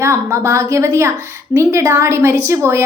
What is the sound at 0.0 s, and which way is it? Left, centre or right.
A woman's voice, right.